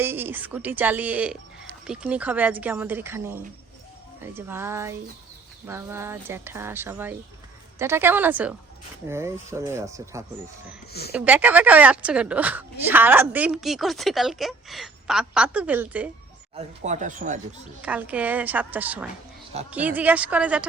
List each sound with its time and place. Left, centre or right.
0.0 s a woman's voice: centre
16.6 s speech: right
17.8 s a woman's voice: centre